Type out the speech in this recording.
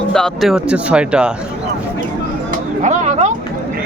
দাঁতে হচ্ছে 6টা।